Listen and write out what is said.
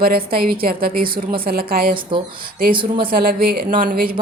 बऱ्याच ताई विचारतात येसूर मसाला काय असतो. तर येसूर मसाला नॉनव्हेज.